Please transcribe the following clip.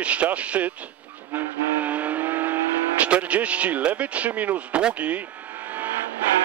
Szczyt. 40, lewy 3 minus długi.